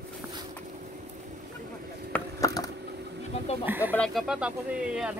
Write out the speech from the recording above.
Hindi man to, mag-vlog ka pa tapos eh, ano.